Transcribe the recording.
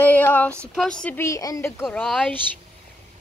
They are supposed to be in the garage.